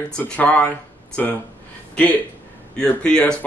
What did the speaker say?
To try to get your PS5.